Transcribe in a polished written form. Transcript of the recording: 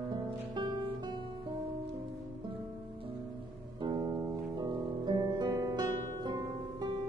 (no speech)